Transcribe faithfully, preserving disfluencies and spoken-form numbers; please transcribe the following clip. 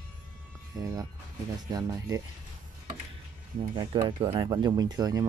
Đây là cái dàn này đấy. Nhưng cái cửa, cửa này vẫn dùng bình thường nhưng mà.